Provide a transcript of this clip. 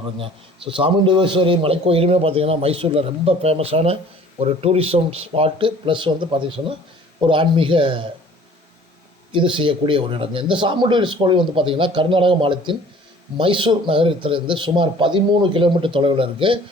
So Chamundeshwari மலைக்கோயிலுமே பார்த்திங்கன்னா மைசூரில் ரொம்ப ஃபேமஸான ஒரு tourism spot, plus வந்து பார்த்திங்கன்னா சொன்னால் ஒரு ஆன்மீக இது செய்யக்கூடிய ஒரு இடங்க. இந்த சாமுண்டீஸ்வரி கோயில் வந்து பார்த்திங்கன்னா கர்நாடக மாநிலத்தின் மைசூர் நகரத்திலிருந்து சுமார் 13 கிலோமீட்டர் தொலைவில் இருக்குது.